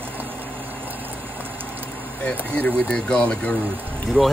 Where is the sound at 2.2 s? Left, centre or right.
Centre.